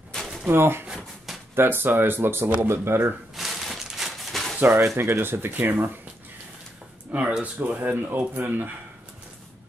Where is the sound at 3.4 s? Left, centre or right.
Centre.